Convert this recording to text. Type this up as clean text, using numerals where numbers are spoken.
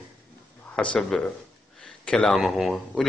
حسب كلامه هو.